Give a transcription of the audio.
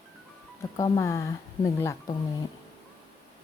แล้วก็มา 1 หลักตรงนี้